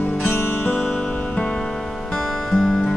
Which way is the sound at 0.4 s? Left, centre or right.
Left.